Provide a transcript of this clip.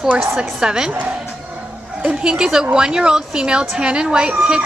467. And Pink is a 1-year-old female tan and white pit.